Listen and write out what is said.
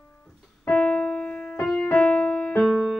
(no speech)